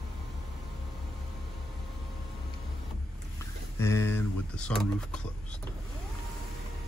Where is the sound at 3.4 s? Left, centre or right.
Centre.